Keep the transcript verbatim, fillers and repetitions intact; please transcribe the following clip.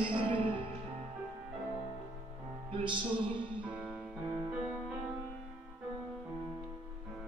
El sol.